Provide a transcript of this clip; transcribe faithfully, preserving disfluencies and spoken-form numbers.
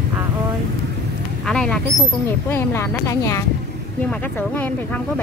À, ôi, ở đây là cái khu công nghiệp của em làm đó cả nhà. Nhưng mà cái xưởng em thì không có bị.